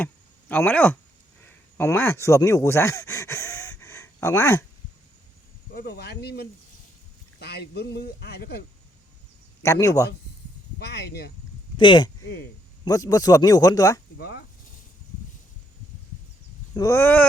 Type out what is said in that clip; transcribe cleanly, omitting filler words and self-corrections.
ออกมาแล้ว ออกมา สวบนิ้วกูซะ ออกมา โอ้ย เมื่อวานนี้มันตายบนมืออ้ายแล้วก็ กัดนิ้วบ่ ว่ายเนี่ย เต้ บ่สวบนิ้วคนตัว บ่ โอ้